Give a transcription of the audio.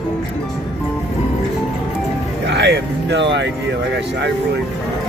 I have no idea. Like I said, I really